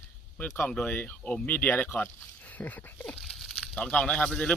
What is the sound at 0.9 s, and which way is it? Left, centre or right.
Speech, left.